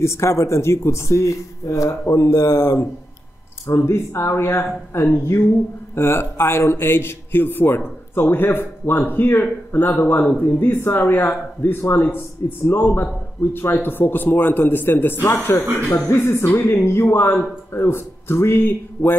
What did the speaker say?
Discovered, and you could see on this area a new Iron Age Hillfort. So we have one here, another one in this area. This one it's known, but we try to focus more and to understand the structure. But this is really new one of three.